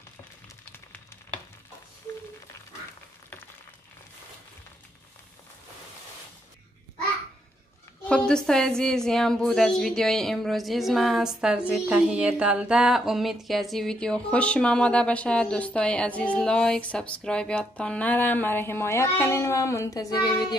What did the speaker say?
خب دوستای عزیز، این هم بود از ویدیوی امروزی از ما از طرز تهیه دلده. امید که از این ویدیو خوش شما آمده باشه. دوستای عزیز، لایک، سابسکرایب یادتان نره، مرا حمایت کنین و منتظر ویدیو.